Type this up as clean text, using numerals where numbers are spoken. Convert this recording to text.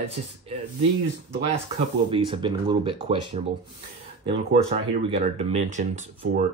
It's just, the last couple of these have been a little bit questionable. Then, of course, right here, we got our dimensions for